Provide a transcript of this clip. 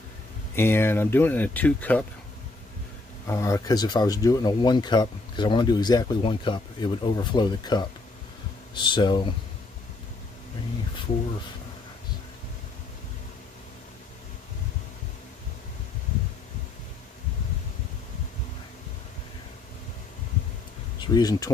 And I'm doing it in a 2 cup, because if I was doing it in a 1 cup, because I want to do exactly 1 cup, it would overflow the cup. So 3, 4, 5, 6. So we're using